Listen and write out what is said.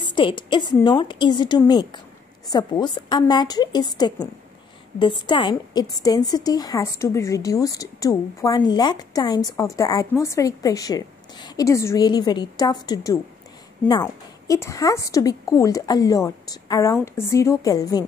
State is not easy to make. Suppose a matter is taken. This time its density has to be reduced to 1 lakh times of the atmospheric pressure. It is really very tough to do. Now it has to be cooled a lot, around 0 Kelvin.